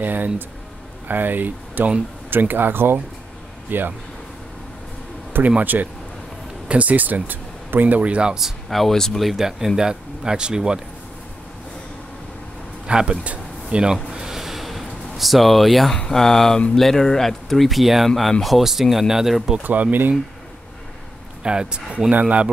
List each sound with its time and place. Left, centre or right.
0.0 s speech: right
5.6 s speech: right
8.4 s speech: centre
9.2 s speech: centre
12.8 s speech: right
14.1 s a sound: centre
16.1 s speech: centre
19.6 s speech: right
21.4 s speech: centre